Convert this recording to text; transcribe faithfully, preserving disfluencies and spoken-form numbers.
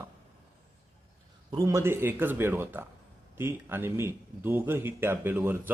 रूममध्ये एकच बेड होता. ती आणि मी दोघंही त्या बेडवर.